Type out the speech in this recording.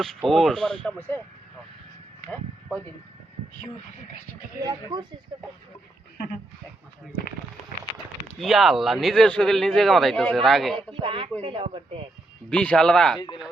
Force. ইয়া আল্লাহ, নিজের শরীর নিজে কামড়াইতেছে রাগে, বিশাল রাগ।